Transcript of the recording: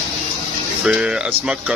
في اسماك.